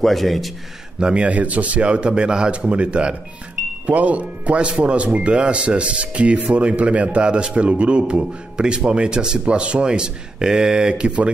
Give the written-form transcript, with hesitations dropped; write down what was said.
Com a gente, na minha rede social e também na Rádio Comunitária. Quais foram as mudanças que foram implementadas pelo grupo, principalmente as situações que foram